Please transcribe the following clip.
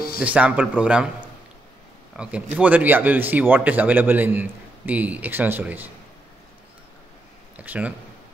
The sample program. Okay, before that we will see what is available in the external storage. External.